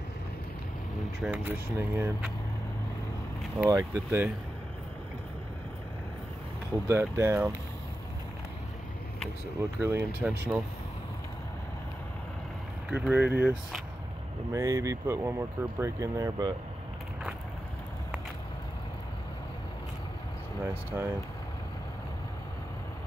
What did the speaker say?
And transitioning in. I like that they pulled that down. Makes it look really intentional. Good radius. Maybe put one more curb break in there, but it's a nice time.